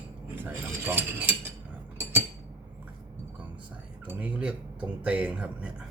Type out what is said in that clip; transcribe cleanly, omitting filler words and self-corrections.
ใส่ลำกล้องครับ ลำกล้องใส่ ตรงนี้เรียกตรงเตงครับเนี่ย